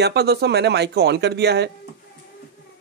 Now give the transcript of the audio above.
यहाँ पर दोस्तों मैंने माइक को ऑन कर दिया है।